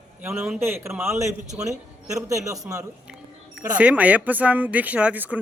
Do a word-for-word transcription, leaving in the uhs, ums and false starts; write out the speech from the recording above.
ఏమైనా ఉంటే ఇక్కడ మాలలు వేయించుకొని తిరుపతి వెళ్ళి వస్తున్నారు. ఇక్కడ సేమ్ అయ్యప్ప స్వామి దీక్ష ఎలా తీసుకుంటారు?